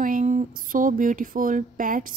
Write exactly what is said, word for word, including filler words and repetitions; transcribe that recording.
Showing so beautiful pets.